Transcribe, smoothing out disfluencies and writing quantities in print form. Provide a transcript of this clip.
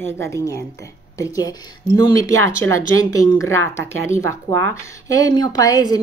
Frega di niente, perché non mi piace la gente ingrata che arriva qua e mio paese.